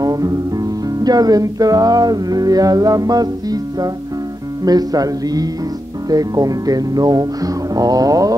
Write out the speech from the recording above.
Y al entrarle a la maciza me saliste con que no.